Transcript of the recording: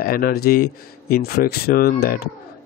Energy infraction that.